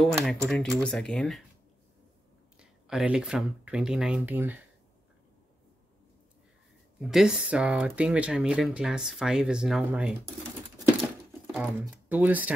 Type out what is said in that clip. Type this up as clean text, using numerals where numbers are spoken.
And I couldn't use again. A relic from 2019. This thing which I made in class 5 is now my tool.